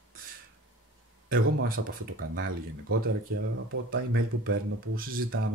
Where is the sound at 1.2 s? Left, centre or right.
Right.